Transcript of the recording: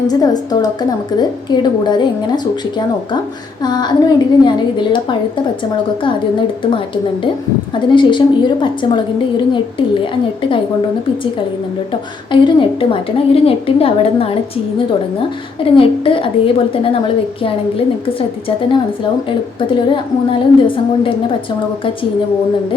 5 ദിവസത്തോളമൊക്കെ നമുക്കിത് കേടുകൂടാതെ എങ്ങനെ സൂക്ഷിക്കാൻ നോക്കാം. അതിന് വേണ്ടിയിട്ട് ഞാൻ ഇതിലുള്ള പഴുത്ത പച്ചമുളകൊക്കെ ആദ്യം ഒന്ന് എടുത്ത് മാറ്റുന്നുണ്ട്. അതിനുശേഷം ഈ ഒരു പച്ചമുളകിന്റെ ഈ ഒരു ഞെട്ടില്ലേ, ആ ഞെട്ട് കൈകൊണ്ടൊന്ന് പിച്ചി കളയുന്നുണ്ട് കേട്ടോ. ആ ഒരു ഞെട്ട് മാറ്റണം. ഈ ഒരു ഞെട്ടിന്റെ അവിടെ നിന്നാണ് ചീഞ്ഞ് തുടങ്ങുക. ഒരു ഞെട്ട് അതേപോലെ തന്നെ നമ്മൾ വെക്കുകയാണെങ്കിൽ നിങ്ങൾക്ക് ശ്രദ്ധിച്ചാൽ തന്നെ മനസ്സിലാവും, എളുപ്പത്തിലൊരു 3-4 ദിവസം കൊണ്ട് തന്നെ പച്ചമുളകൊക്കെ ചീഞ്ഞ് പോകുന്നുണ്ട്.